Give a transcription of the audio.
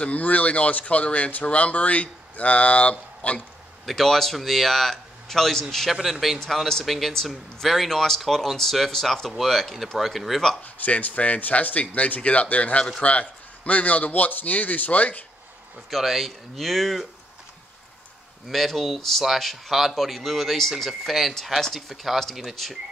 Some really nice cod around Torrumbarry. The guys from the Trellies in Shepparton have been telling us they've been getting some very nice cod on surface after work in the Broken River. Sounds fantastic. Need to get up there and have a crack. Moving on to what's new this week. We've got a new metal slash hard body lure. These things are fantastic for casting in a